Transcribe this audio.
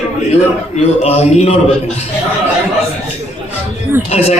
ಇಲ್ಲಿ ನೋಡ್ಬೇಕು.